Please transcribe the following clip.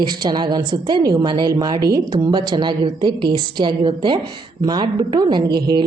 ಎಷ್ಟು ಚೆನ್ನಾಗಿ ಅನಿಸುತ್ತೆ. ನೀವು ಮನೇಲಿ ಮಾಡಿ, ತುಂಬ ಚೆನ್ನಾಗಿರುತ್ತೆ, ಟೇಸ್ಟಿಯಾಗಿರುತ್ತೆ. ಮಾಡಿಬಿಟ್ಟು ನನಗೆ ಹೇಳಿ.